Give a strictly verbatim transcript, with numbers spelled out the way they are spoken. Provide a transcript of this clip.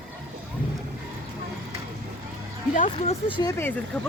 Biraz burası şeye benzedi.